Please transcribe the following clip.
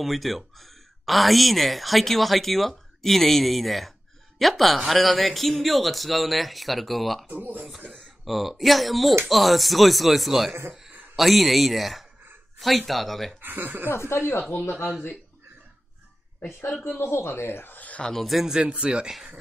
向いてよ。あー、いいね。背筋は背筋は？いいね、いいね、いいね。やっぱ、あれだね。筋量が違うね、ヒカルくんは。どうなんですかね。うん。いやいや、もう、あー、すごいすごいすごい。あ、いいね、いいね。ファイターだね。まあ、二人はこんな感じ。ヒカルくんの方がね、全然強い。